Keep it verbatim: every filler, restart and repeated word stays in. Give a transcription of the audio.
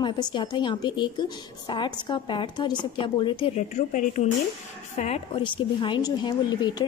हमारे पास क्या था, यहाँ पे एक फैट्स का पैड था जिसे क्या बोल रहे थे, रेट्रोपेरिटोनियल फैट, और इसके बिहाइंड जो है वो लिवेटर।